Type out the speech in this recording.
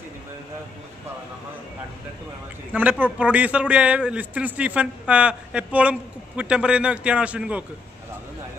സിനിമകളെ കുറിച്ച് നമ്മൾ കണ്ടിട്ട് വേണം. നമ്മുടെ പ്രൊഡ്യൂസർ കൂടിയായ ലിസ്റ്റിൻ സ്റ്റീഫൻ എപ്പോഴും കുറ്റം പറയുന്ന വ്യക്തിയാണ് അശ്വിൻ കോക്ക്. അത്.